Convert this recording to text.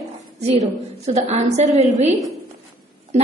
0. So the answer will be